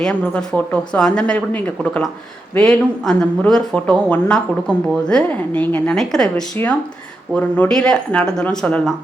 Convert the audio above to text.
Murugar photo. So அந்த மாதிரி கூட நீங்கள் கொடுக்கலாம். வேலும் அந்த முருகர் ஃபோட்டோவும் ஒன்றா கொடுக்கும்போது நீங்கள் நினைக்கிற விஷயம் ஒரு நொடியில் நடந்துடும்னு சொல்லலாம்.